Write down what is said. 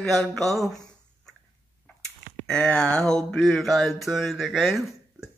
Gotta go. And I hope you guys enjoy the game.